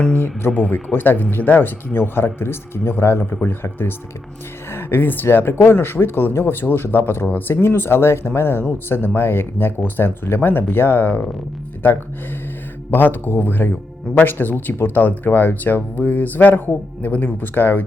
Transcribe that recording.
Дробовик. Ось так він виглядає, ось які в нього характеристики, в нього реально прикольні характеристики. Він стріляє прикольно, швидко, але в нього всього лише два патрони. Це мінус, але, як на мене, ну, це не має ніякого сенсу для мене, бо я і так багато кого виграю. Бачите, золоті портали відкриваються зверху, вони випускають.